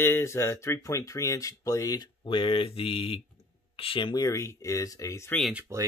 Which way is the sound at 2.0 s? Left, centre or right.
Left.